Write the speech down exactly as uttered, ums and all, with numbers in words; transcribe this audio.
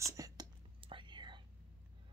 Is it right here.